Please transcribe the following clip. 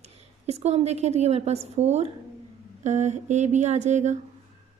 इसको हम देखें तो ये हमारे पास 4ab आ जाएगा।